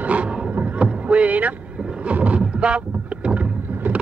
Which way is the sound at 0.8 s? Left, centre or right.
Right.